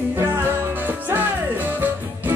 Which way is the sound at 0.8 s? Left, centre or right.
Right.